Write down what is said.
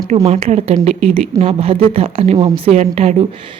మాట్లాడకండి, ఇది నా బాధ్యత అని వంశీ అంటాడు.